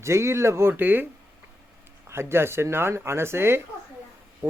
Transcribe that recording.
ஜெயிலில் போட்டு ஹஜ்ஜாஜ் சொன்னான், அனசே,